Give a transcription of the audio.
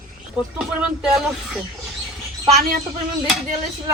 কত পরিমাণ তেল হচ্ছে, পানি এত পরিমাণ বেশি দিয়ে।